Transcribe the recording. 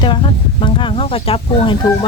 แต่ว่าบางครั้งเขาก็จับคู่ให้ถูก